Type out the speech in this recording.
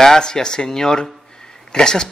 Gracias, Señor. Gracias.